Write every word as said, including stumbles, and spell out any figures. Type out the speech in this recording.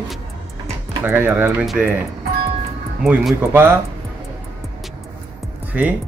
Una caña realmente muy, muy copada, ¿sí?